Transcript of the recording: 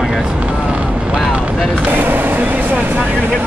Guys. Wow, that is. To the east side of town, you're gonna hit.